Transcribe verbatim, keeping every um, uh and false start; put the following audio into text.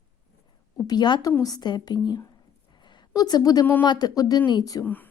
у п'ятому степені. Ну, це будемо мати одиницю.